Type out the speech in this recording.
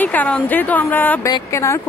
কারণ যেহেতু আমরা ব্যাগ কেনার।